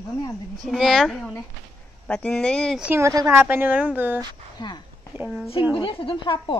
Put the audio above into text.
ꯁꯤꯅꯦ ꯕꯥꯇꯤꯟꯗ ꯁꯤꯡ ꯃꯊꯛꯇ ꯍꯥꯞꯄꯅꯦ ꯃꯅꯨꯡꯗ। ꯍꯥ, ꯁꯤꯡꯕꯨꯗꯤ ꯑꯗꯨꯝ ꯍꯥꯞꯄꯣ।